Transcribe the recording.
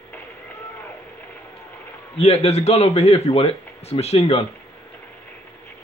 Yeah, there's a gun over here if you want it. It's a machine gun.